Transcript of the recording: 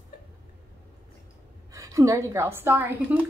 Nerdy Girl, starring.